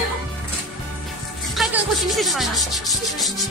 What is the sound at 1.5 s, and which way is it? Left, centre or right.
Sanding, centre.